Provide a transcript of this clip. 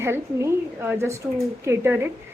Help me just to cater it.